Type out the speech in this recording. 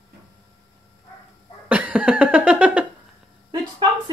They're just bouncing.